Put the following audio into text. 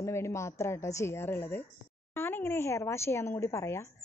വേണ്ടി മാത്രമാണ് കേട്ടോ ചെയ്യാറുള്ളത്. ഞാനെങ്ങനെ ഹെയർ വാഷ് ചെയ്യാമെന്നും കൂടി പറയാം.